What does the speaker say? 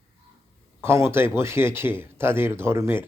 ক্ষমতায় বসিয়েছে তাদের ধর্মের।